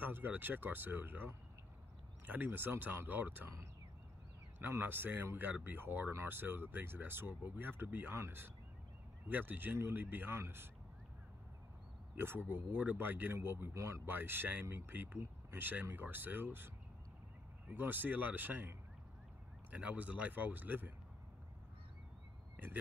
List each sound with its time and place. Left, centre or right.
0.0 s speech: right
4.6 s speech: right
12.2 s speech: right